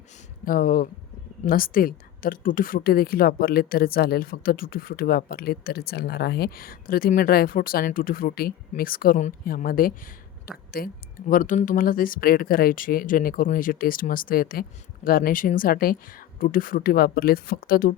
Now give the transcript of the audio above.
नसतील तर टुटी फ्रुटी देखील वापरले तरी चालेल, फक्त टुटी फ्रुटी वापरली तरी चालणार आहे. तर इथे मी ड्रायफ्रूट्स आणि टुटी फ्रुटी मिक्स करून ह्यामध्ये टाकते. वरतून तुम्हाला ते स्प्रेड करायची जेणेकरून याची टेस्ट मस्त येते. गार्निशिंगसाठी टुटी फ्रुटी वापरली, फक्त.